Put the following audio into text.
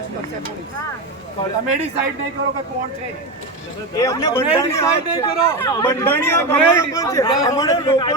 કરશે પોલીસ. તમે ડિસાઈડ નહીં કરો કે કોણ છે. એ અમને તમે ડિસાઈડ નહીં કરો. બંધારણીય અમારો પણ છે. અમારે લોકો.